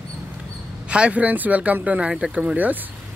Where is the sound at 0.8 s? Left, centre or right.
Centre.